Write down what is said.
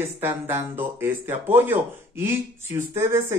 Están dando este apoyo. Y si ustedes se